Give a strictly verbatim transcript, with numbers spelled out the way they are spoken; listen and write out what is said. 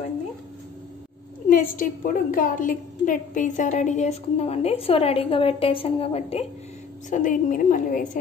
Next ఇప్పుడు garlic bread pizza ready చేసుకుందామండి. So రెడీగా పెట్టేసాను కాబట్టి సో దీని మీద మళ్ళీ వేసే.